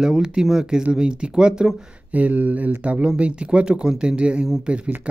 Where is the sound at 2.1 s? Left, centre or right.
Right.